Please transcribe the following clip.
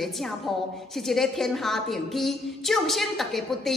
个正铺，是一个天下定机，众生大家不知。